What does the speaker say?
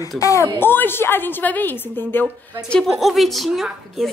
É, hoje a gente vai ver isso, entendeu? Tipo, o Vitinho... Rápido,